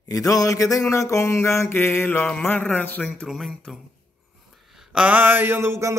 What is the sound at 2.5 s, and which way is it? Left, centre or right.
Music, left.